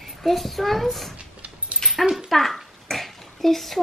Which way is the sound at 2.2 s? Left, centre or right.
Centre.